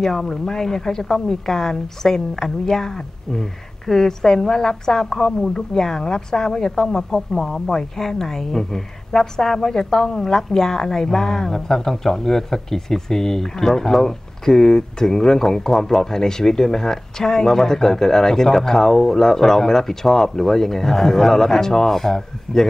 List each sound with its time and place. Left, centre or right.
0.0 s speech: centre
7.7 s speech: centre